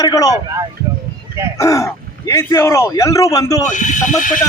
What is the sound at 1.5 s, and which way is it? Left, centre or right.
Speech, centre.